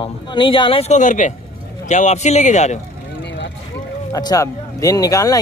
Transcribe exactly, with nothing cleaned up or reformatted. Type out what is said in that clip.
नहीं जाना इसको घर पे, क्या वापसी लेके जा रहे हो? अच्छा दिन निकालना।